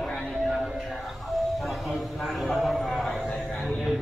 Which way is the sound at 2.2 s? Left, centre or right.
Centre.